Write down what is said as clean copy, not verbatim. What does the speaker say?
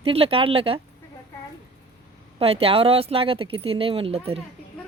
तिथलं काढलं का? पाय ते आवरावंच लागत किती नाही म्हणलं तरी.